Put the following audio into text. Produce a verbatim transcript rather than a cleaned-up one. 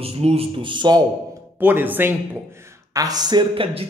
Luz do Sol, por exemplo, a cerca de